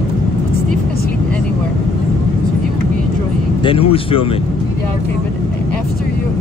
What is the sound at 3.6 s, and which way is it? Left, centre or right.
Speech, centre.